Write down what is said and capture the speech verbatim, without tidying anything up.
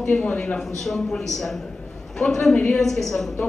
Óptimo de la función policial. Otras medidas que se adoptó.